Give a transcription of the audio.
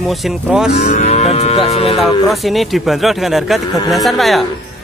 Limousin cross dan juga simental cross ini dibanderol dengan harga 13-an Pak ya.